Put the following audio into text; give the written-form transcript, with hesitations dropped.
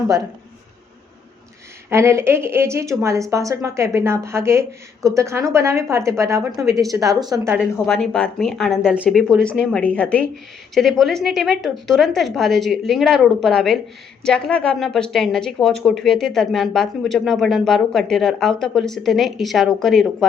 Number NL 1 AG 4465માં કેબિનના ભાગે ગુપ્તખાનું બનાવી ભારતીય બનાવટનો વિદેશી દારૂ સંતાડેલ હોવાની બાતમી આણંદ એલસીબી પોલીસને મળી હતી. જેથી પોલીસની ટીમે તુરંત જ ભાલેજ લીંગડા રોડ ઉપર આવેલ જાખલા ગામના બસ સ્ટેન્ડ નજીક વોચ ગોઠવી હતી. દરમિયાન બાતમી મુજબના વર્ણનવાળું કન્ટેનર આવતા પોલીસે તેને ઇશારો કરી રોકવા.